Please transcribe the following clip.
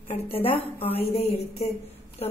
அடுத்ததா ஆயுத எழுத்து.